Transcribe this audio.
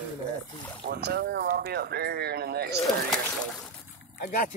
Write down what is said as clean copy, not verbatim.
Well, tell him I'll be up there here in the next 30 or so. I got you.